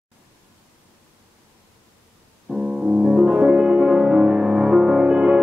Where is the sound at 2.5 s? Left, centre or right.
Centre.